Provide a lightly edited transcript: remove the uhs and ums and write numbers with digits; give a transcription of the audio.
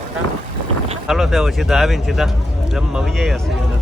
હાલો તો હવે સીધા આવીને સીધા જમવા આવી જાય.